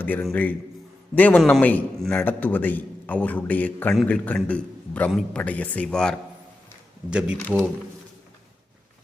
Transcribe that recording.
தேவன் நம்மை நடத்துவதை அவர்களுடைய கண்கள் கண்டு பிரமிப்படைய செய்வார். ஜெபிப்போம்.